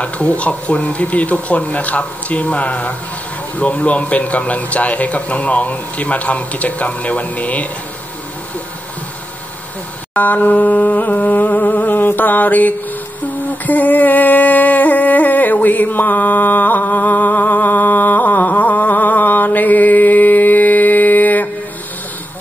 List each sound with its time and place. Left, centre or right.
0.0 s a man's voice: left
10.1 s a sound: left
13.5 s music: left